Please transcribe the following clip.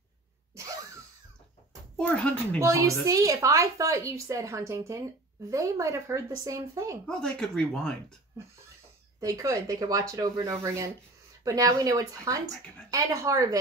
Or Huntington Well, you see, if I thought you said Huntington, they might have heard the same thing. Well, they could rewind. They could. They could watch it over and over again. But now we know it's Hunt and Harvest.